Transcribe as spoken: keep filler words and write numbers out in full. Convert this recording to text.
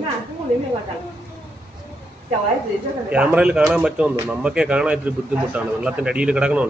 ക്യാമറയിൽ കാണാൻ പറ്റുമെന്നോ? നമുക്കേ കാണാൻ ഇത്തിരി ബുദ്ധിമുട്ടാണ്, വെള്ളത്തിന്റെ അടിയിൽ കിടക്കണോണ്ട്.